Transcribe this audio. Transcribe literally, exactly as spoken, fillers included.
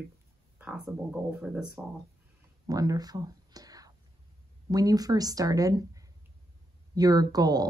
Possible goal for this fall. Wonderful. When you first started, your goal